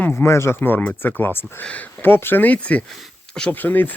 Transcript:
В межах норми, це класно. По пшениці, що пшениця.